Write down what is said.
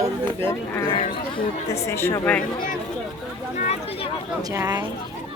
আর ঘুরতেছে সবাই যায়।